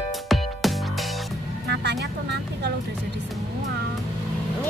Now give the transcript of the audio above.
Natanya tuh nanti kalau udah jadi semua. Ini.